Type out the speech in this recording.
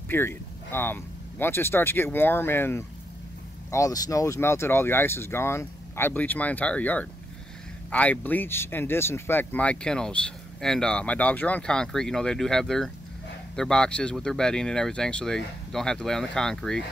Period. Once it starts to get warm and all the snow's melted, all the ice is gone, I bleach my entire yard. I bleach and disinfect my kennels. And my dogs are on concrete. You know, they do have their boxes with their bedding and everything, so they don't have to lay on the concrete.